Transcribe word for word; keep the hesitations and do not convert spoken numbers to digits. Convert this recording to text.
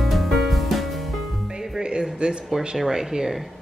Favorite is this portion right here.